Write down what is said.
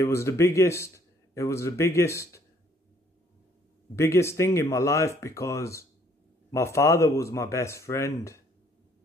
It was the biggest thing in my life because my father was my best friend.